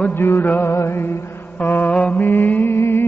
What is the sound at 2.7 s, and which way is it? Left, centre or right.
Music, left.